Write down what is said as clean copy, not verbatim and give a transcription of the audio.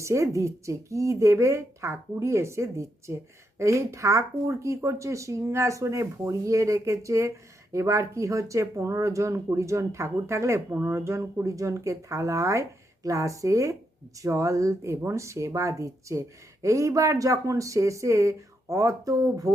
এসে দিচ্ছে। কি দেবে? ঠাকুরই এসে দিচ্ছে। এই ঠাকুর কি করছে? সিংহাসনে ভরিয়ে রেখেছে। এবার কি হচ্ছে, 15 জন 20 জন ঠাকুর থাকলে 15 জন 20 জনকে থালায় গ্লাসে জল এবং সেবা দিচ্ছে। এইবার যখন শেষে অত।